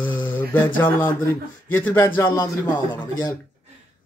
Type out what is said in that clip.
Ben canlandırayım. Getir ben canlandırayım ağlamanı. Gel.